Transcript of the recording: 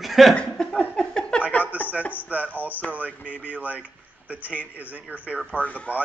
I got the sense that also like maybe like the taint isn't your favorite part of the body.